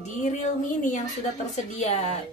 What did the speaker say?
Di Realme ini yang sudah tersedia.